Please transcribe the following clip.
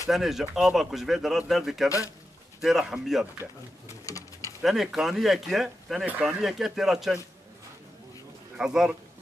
Tenê ji ava ku ji vê dera derdikeve têra hemiya dike. Tenê kaniyek ye, tenê kaniyek ye têra çend hezar.